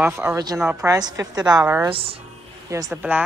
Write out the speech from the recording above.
Off original price, $50. Here's the black.